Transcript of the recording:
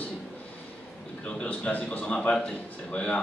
Y creo que los clásicos son aparte, se juega.